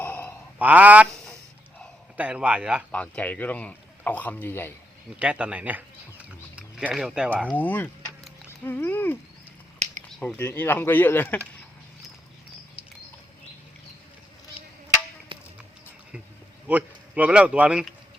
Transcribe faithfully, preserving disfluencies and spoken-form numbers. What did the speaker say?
ปาด แต่ว่าอยู่นะ ปากใจก็ต้องเอาคำใหญ่ มันแกะตอนไหนเนี่ย แกะเร็วแต่ว่า ๆอุ้ย ผมกินอีลำก็เยอะเลย โอ้ยรวมไปแล้วตัวหนึ่ง